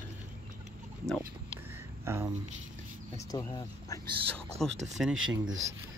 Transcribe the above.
Nope. I still have, I'm so close to finishing this.